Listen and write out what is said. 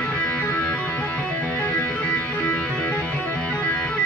(no speech)